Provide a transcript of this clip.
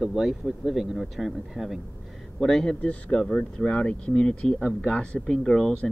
A life worth living and retirement worth having. What I have discovered throughout a community of gossiping girls and